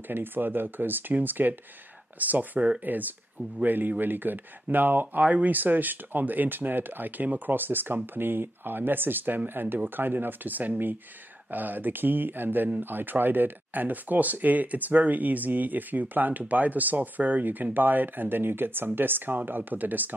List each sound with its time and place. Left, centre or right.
0.1 s speech: right